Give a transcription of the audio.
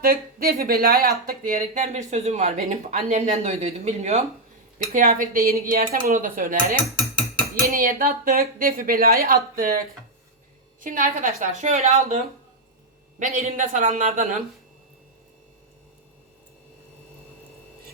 Attık, defi belayı attık diyerekten bir sözüm var benim. Annemden duyduydum, bilmiyorum. Bir kıyafeti de yeni giyersem onu da söylerim. Yeniye de attık, defi belayı attık. Şimdi arkadaşlar şöyle aldım. Ben elimde saranlardanım.